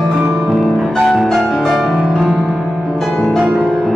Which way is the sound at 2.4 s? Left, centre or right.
Centre.